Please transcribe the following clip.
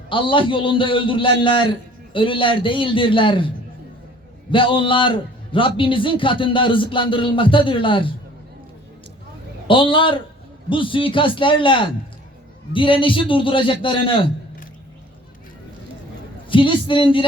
Allah yolunda öldürülenler ölüler değildirler ve onlar Rabbimizin katında rızıklandırılmaktadırlar. Onlar bu suikastlerle direnişi durduracaklarını, Filistin'in